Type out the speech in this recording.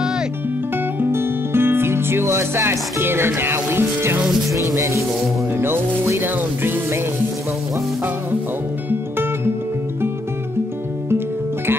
Future was our skin, and now we don't dream anymore. No, we don't dream anymore. Look.